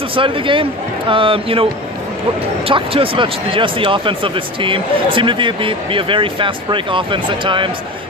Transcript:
Side of the game, you know, talk to us about just the offense of this team. It seemed to be a very fast break offense at times.